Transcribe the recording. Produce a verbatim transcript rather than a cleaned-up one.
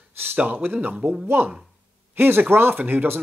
Start with the number one. Here's a graph, and who doesn't